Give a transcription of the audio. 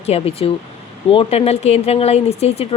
പ്രഖ്യാപിച്ചു. വോട്ടെണ്ണൽ കേന്ദ്രങ്ങളായി നിശ്ചയിച്ചിട്ടുള്ള.